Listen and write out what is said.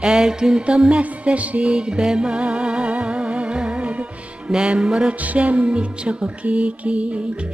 Eltűnt a messzeségbe már, nem maradt semmi, csak a kék ég.